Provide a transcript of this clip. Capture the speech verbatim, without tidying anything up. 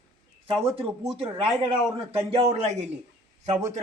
सावत्र पुत्र रायगडावरनं तंजावरला गेले. सावत्र.